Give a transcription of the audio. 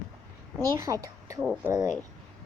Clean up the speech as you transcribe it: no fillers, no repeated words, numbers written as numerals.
นี่ขายถูกๆเลย